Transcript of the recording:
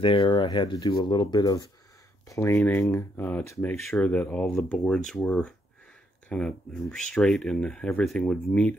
There, I had to do a little bit of planing to make sure that all the boards were kind of straight and everything would meet.